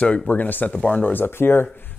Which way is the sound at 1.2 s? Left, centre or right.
Left.